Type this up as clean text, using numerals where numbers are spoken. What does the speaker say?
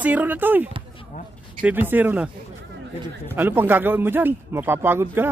Zero na to eh. 7-0 na. Ano pang gagawin mo dyan? Mapapagod ka.